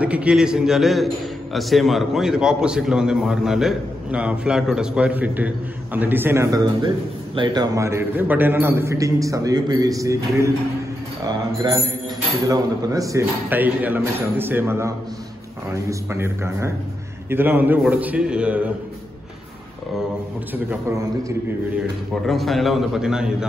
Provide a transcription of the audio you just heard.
அதுக்கு கீழே செஞ்சாலே சேமாக இருக்கும். இதுக்கு ஆப்போசிட்டில் வந்து மாறினாலே ஃப்ளாட்டோட ஸ்கொயர் ஃபீட்டு அந்த டிசைன்ன்றது வந்து லைட்டாக மாறிடுது. பட் என்னென்னா அந்த ஃபிட்டிங்ஸ், அந்த UPVC, grill, granite இதெல்லாம் வந்து பார்த்தீங்கன்னா சேம், டைல் எல்லாமே வந்து சேமாக தான் யூஸ் பண்ணியிருக்காங்க. இதெல்லாம் வந்து உடச்சி முடிச்சதுக்கப்புறம் வந்து திருப்பி வீடியோ எடுத்து போடுறேன். ஃபைனலாக வந்து பார்த்திங்கன்னா இதுதான்.